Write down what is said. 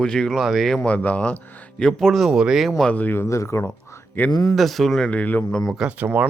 பூஜைகளும் அதே மாதிரி தான். எப்பொழுதும் ஒரே மாதிரி வந்து இருக்கணும். எந்த சூழ்நிலையிலும் நம்ம கஷ்டமான.